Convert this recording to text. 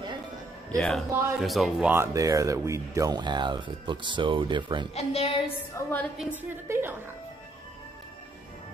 America. Yeah, there's a lot there that we don't have. It looks so different. And there's a lot of things here that they don't have.